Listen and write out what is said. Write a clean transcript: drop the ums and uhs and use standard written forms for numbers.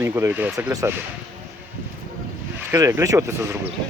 Нікуди викидати, це для себе. Скажи, для чого ти це зробив?